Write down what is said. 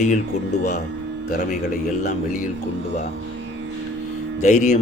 வெளியில் கொண்டு வா. திறமைகளை எல்லாம் வெளியில் கொண்டு வா. தைரியமாக.